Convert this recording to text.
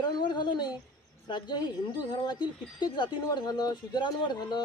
झालं नाही, राज्य हे हिंदू धर्मातील कित्येक जातींवर झालं, शूद्रांवर झालं.